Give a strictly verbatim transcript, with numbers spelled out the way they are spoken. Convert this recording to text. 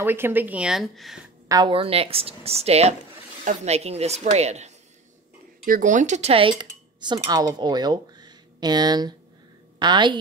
We can begin our next step of making this bread. You're going to take some olive oil, and I